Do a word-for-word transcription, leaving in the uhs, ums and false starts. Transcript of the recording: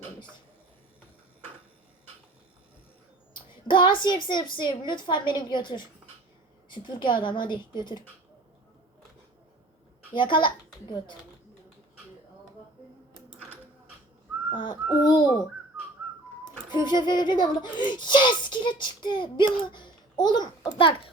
Gasir sırp sırp lütfen beni götür. Süpürge adam, hadi götür. Yakala. Götür. Aa, oo. Yes, kilit çıktı. Bir, oğlum bak.